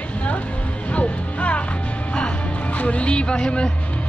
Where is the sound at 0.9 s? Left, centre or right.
Left.